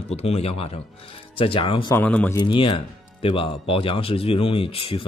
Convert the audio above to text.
不同的氧化层，再加上放了那么些年，对吧？包浆是最容易区分。